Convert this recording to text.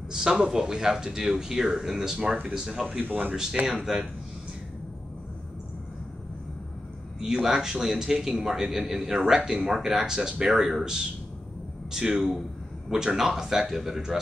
Some of what we have to do here in this market is to help people understand that you actually, in taking in erecting market access barriers to which are not effective at